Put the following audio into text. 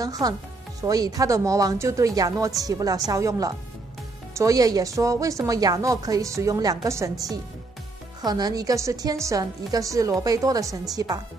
恨，所以他的魔王就对亚诺起不了效用了。佐野也说，为什么亚诺可以使用两个神器？可能一个是天神，一个是罗贝多的神器吧。